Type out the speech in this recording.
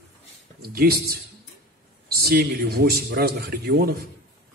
Есть 7 или 8 разных регионов.